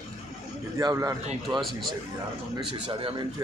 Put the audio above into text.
Es de hablar con toda sinceridad, no necesariamente.